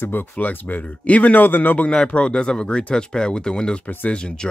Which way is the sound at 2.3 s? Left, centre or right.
Left.